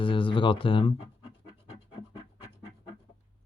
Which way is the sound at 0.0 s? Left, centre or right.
Left.